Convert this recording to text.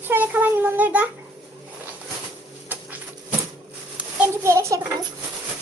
Şöyle kalan limonları da emcikleyerek şey yapabiliriz.